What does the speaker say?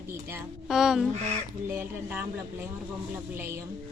மூன்று பிள்ளைகள், ரெண்டு ஆம்பளை பிள்ளையும் ஒரு பொம்பளை பிள்ளையும்.